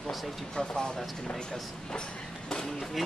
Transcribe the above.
Safety profile that's going to make us in.